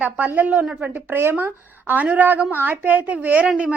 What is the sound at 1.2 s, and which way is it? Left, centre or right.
Speech, right.